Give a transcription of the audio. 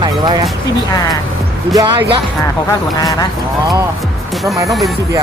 ไหนไว้ฮะ CBR CBR อีกแล้ว 650R นะ อ๋อคือทำไมต้องเป็น CBR?